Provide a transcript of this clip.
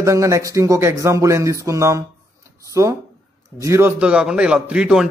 విధంగా నెక్స్ట్ ఇంకొక ఎగ్జాంపుల్ ఏం తీసుకుందాం. సో జీరోస్తో కాకుండా ఇలా 320.